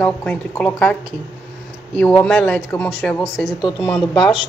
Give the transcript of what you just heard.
O coentro e colocar aqui. E o omelete que eu mostrei a vocês, eu tô tomando bastante.